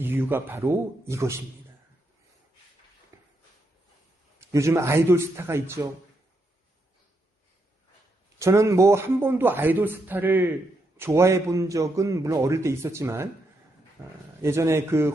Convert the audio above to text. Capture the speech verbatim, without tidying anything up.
이유가 바로 이것입니다. 요즘 아이돌 스타가 있죠. 저는 뭐 한 번도 아이돌 스타를 좋아해 본 적은 물론 어릴 때 있었지만 예전에 그